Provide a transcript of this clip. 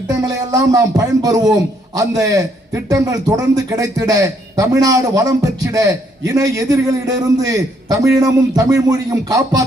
திட்டங்களை எல்லாம் நாம் பயன்பெறுவோம். அந்த திட்டங்கள் தொடர்ந்து கிடைத்திட, தமிழ்நாடு வளம் பெற்றிட, இன எதிரிகளிடமிருந்து தமிழினமும் தமிழ் மொழியும் காப்பாற்ற.